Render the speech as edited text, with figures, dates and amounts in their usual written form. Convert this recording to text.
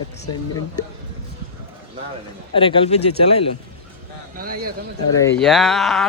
અરે કલ્પિતજી, ચલાવી લો. અરે યાર.